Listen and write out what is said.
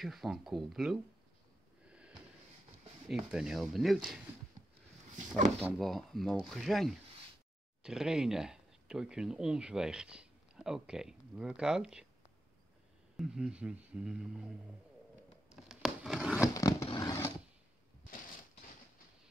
Van Coolblue. Ik ben heel benieuwd wat het dan wel mogen zijn. Trainen tot je een ons weegt. Oké, workout.